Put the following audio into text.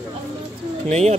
नहीं।